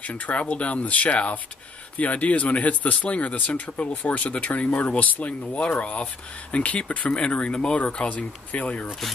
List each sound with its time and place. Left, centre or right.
0.0 s speech: left